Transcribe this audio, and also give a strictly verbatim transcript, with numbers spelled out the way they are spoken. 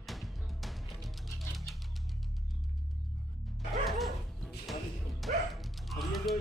और ये जो।